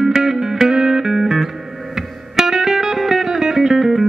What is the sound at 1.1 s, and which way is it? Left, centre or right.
Music, centre.